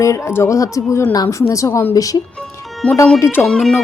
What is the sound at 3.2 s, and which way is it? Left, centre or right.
Speech, left.